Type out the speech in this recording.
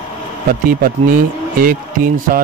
पति पत्नी एक 3 साल।